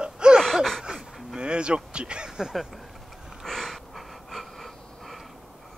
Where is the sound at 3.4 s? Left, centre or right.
Centre.